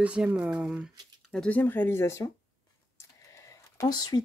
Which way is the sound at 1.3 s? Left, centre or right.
Centre.